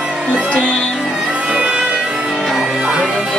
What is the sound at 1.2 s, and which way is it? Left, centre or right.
Music, right.